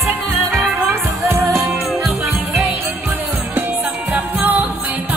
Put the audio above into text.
ฉันน้องขอเสนอเอาไปให้คนอื่นสำหรับน้องไม่